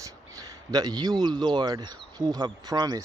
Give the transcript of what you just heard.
That you, Lord, who have promised.